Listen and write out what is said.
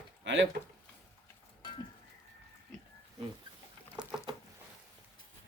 มาเร็ว